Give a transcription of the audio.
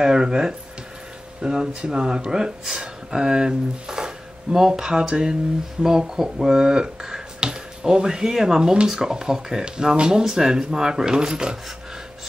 Of it than Auntie Margaret. More padding, more cutwork. Over here, my mum's got a pocket. Now, my mum's name is Margaret Elizabeth.